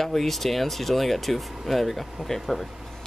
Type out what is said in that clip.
How he stands. He's only got two. There we go. Okay, perfect.